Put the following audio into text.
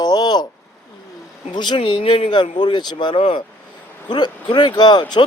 무슨 인연인가는 모르겠지만은 그러니까 저.